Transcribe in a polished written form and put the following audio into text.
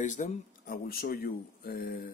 Them. I will show you.